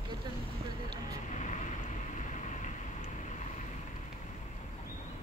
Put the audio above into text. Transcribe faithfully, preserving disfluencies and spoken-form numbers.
جدا.